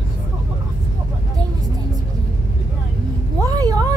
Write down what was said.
Why are